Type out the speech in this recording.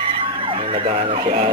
May labanan si.